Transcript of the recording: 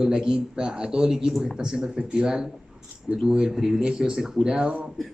La Quinta, a todo el equipo que está haciendo el festival. Yo tuve el privilegio de ser jurado.